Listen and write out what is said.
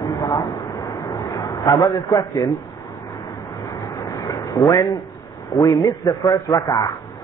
About this question, when we miss the first rak'ah.